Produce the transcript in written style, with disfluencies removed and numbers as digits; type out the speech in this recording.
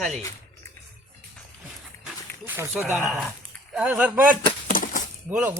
ખાલી. શું કરશો તાણ? હા સરપંચ. બોલો.